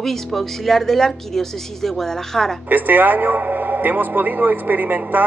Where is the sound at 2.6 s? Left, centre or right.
Right.